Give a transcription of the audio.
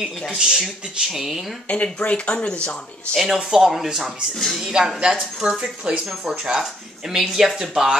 You could shoot the chain. And it'd break under the zombies. And it'll fall under zombies. You got that's perfect placement for a trap. And maybe you have to buy.